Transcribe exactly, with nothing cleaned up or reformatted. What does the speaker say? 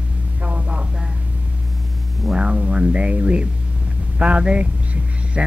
Tell about that. Well, one day we, Father sent.